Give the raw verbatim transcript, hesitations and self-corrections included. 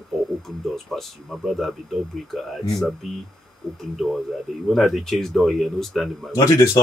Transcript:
Or open doors pass you. My brother, I be door breaker. I sabi open doors. I dey, when I dey chase door here, no stand in my way. Nothing dey stop.